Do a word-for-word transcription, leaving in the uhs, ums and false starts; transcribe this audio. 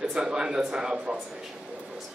It's a, and that's an approximation for the first.